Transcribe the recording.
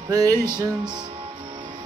Patience.